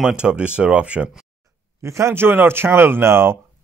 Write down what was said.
Of this eruption. You can join our channel now.